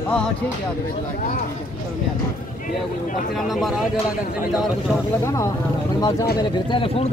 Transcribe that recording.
हाँ हाँ ठीक है, आगे चला के ठीक है, चलो मेहरबानी। तेरा नंबर आ गया, अगर ज़मींदार को शौक लगा ना, मेरे फिर टेलीफोन।